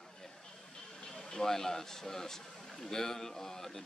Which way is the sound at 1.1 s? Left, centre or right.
Centre.